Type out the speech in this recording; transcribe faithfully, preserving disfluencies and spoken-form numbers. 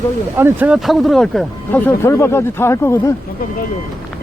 아니, 제가 타고 들어갈 거야. 가서 결박까지 다 할 거거든. 잠깐 기다려.